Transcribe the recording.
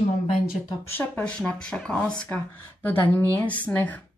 Będzie to przepyszna przekąska do dań mięsnych.